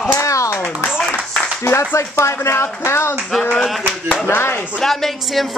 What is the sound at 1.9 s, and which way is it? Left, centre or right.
Speech, left.